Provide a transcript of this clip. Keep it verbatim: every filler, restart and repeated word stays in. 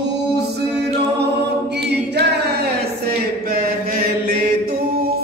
दूसरों की जैसे पहले।